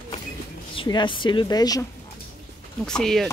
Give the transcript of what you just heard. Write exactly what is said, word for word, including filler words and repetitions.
Celui-là, c'est le beige. Donc c'est